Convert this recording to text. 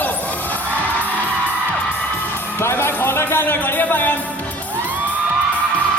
ไปไปขอรายการหน่อยก่อนที่จะไปกัน